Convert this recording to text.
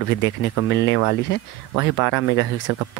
भी देखने को मिलने वाली है। वही 12 मेगापिक्सल का।